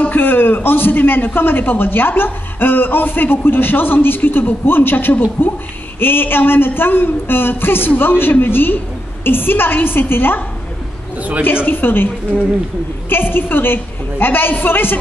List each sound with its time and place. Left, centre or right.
0.0 s a man's voice: left
11.4 s a man's voice: left
13.1 s a man's voice: left